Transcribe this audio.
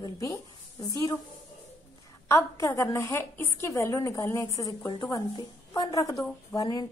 Will be 0। अब क्या करना है, इसकी वैल्यू निकालनी है x is equal to 1 पे, 1 रख दो, 1।